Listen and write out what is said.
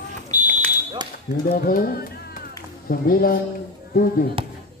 Tidak 9-7.